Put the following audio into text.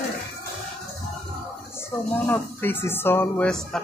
So Monot place is always a